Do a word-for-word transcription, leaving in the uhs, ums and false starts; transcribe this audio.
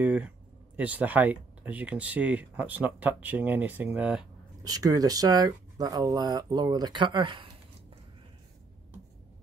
Is the height. As you can see, that's not touching anything there. Screw this out, that'll uh, lower the cutter.